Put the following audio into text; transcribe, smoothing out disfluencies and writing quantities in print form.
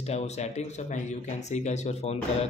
Our settings. So friends, you can see guys your phone color.